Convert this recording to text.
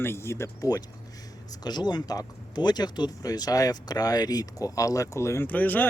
Їде потяг. Скажу вам так, потяг тут проїжджає вкрай рідко, але коли він проїжджає,